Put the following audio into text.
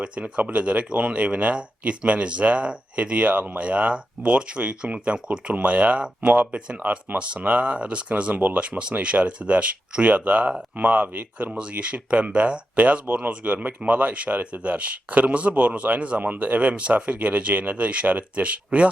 Davetini kabul ederek onun evine gitmenize, hediye almaya, borç ve yükümlülükten kurtulmaya, muhabbetin artmasına, rızkınızın bollaşmasına işaret eder. Rüyada mavi, kırmızı, yeşil, pembe, beyaz bornoz görmek mala işaret eder. Kırmızı bornoz aynı zamanda eve misafir geleceğine de işarettir. Rüya.